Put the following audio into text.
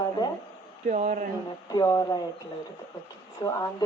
Pure. Pure ആയിട്ടുള്ള ഒരു ഇത്. Okay, so.